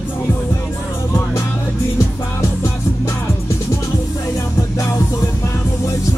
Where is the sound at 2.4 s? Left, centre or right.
Left.